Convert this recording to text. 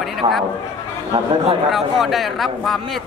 วันนี้นะครับ เราก็ได้รับความเมต